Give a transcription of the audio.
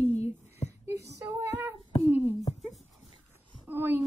You're so happy. Oh, I